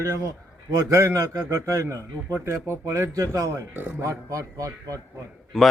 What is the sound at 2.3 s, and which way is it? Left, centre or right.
A man's voice, right.